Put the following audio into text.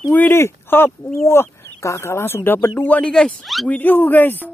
Widih, hop, wah, kakak langsung dapat dua nih guys. Widih guys.